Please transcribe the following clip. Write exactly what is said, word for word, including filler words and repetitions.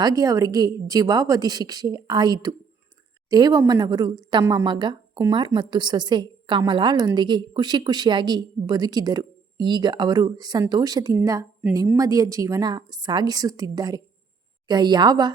ಹಾಗೆ ಅವರಿಗೆ ಜೀವಾವಧಿ ಶಿಕ್ಷೆ ಆಯಿತು. ದೇವಮ್ಮನವರು ತಮ್ಮ ಮಗ ಕುಮಾರ್ ಮತ್ತು ಸೊಸೆ ಕಮಲಾಳೊಂದಿಗೆ ಖುಷಿ ಖುಷಿಯಾಗಿ ಬದುಕಿದರು. ಈಗ ಅವರು ಸಂತೋಷದಿಂದ ನೆಮ್ಮದಿಯ ಜೀವನ ಸಾಗಿಸುತ್ತಿದ್ದಾರೆ. ಈಗ ಯಾವ.